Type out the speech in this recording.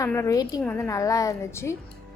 நம்மளோட ரேட்டிங் வந்து நல்லா இருந்துச்சு.